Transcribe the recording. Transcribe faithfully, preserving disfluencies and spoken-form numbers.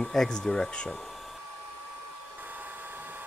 X direction.